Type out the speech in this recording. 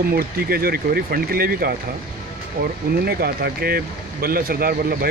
मूर्ति के जो recovery fund के लिए भी कहा था और उन्होंने कहा था कि सरदार वल्लभ भाई।